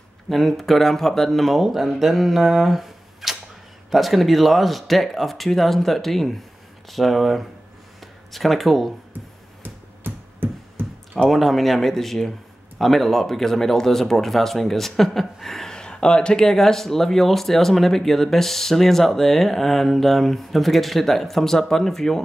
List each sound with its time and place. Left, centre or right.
0.3 s speech: centre
9.6 s a sound: right
11.2 s speech: centre